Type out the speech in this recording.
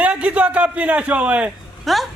એ કીધું આ કાપી નાખ્યો હવે. હા.